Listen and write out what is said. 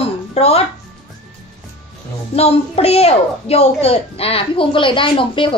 รส นมเปรี้ยวโยเกิร์ตพี่ภูมิก็เลยได้นมเปรี้ยวกับ